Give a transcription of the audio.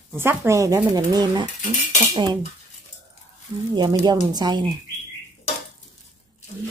Mình sắc ra để mình làm nem á, sắc ra. Giờ mình vô mình xay nè.